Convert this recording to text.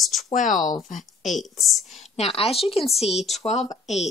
12 eighths. Now, as you can see, 12 eighths.